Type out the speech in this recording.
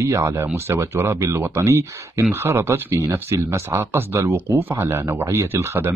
على مستوى التراب الوطني انخرطت في نفس المسعى قصد الوقوف على نوعية الخدمات.